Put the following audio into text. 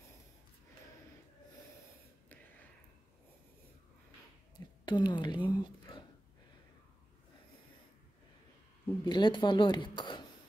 Neptun Olimp. Bilet valoric.